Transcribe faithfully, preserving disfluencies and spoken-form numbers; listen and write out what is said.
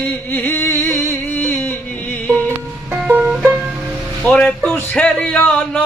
ওরে তুষেরি।